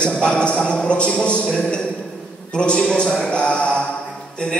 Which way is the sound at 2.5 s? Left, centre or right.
Centre.